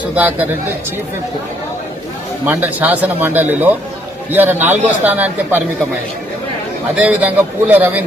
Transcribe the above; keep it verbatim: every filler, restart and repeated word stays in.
Sudhakar Reddy chief whip మండ శాసన మండలిలో ఇవాళ నాలుగో స్థానానికి పరిమితమైంది. అదేవిధంగా పూల రవీంద్ర.